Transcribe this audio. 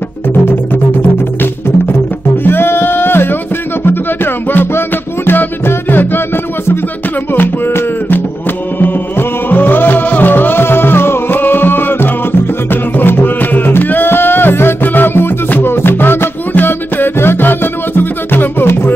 Ye, yo mfinga vutuka diambu, kwanga kundi a mitedi e kana ni wasukisa kila mbongo. Na wasukisa kila mbongo. Ye, yetela muntu suka usukanga kundi a mitedi e kana ni wasukisa kila mbongo.